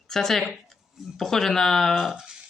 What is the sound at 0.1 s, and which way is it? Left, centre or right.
Speech, centre.